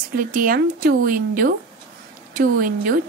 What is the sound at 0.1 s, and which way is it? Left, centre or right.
A woman's voice, right.